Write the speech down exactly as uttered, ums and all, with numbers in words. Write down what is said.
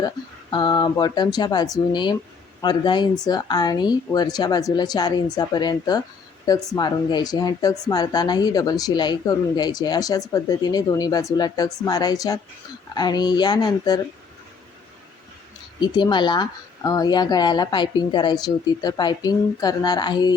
बॉटमच्या बाजूने अर्धा इंच आणि वरच्या बाजूला चार इंचापर्यंत टक्स मारून घ्यायचे आणि टक्स मारतानाही डबल शिलाई करून घ्यायची. अशाच पद्धतीने दोन्ही बाजूला टक्स मारायच्यात. आणि यानंतर इथे मला या गळ्याला पायपिंग करायची होती, तर पायपिंग करणार आहे.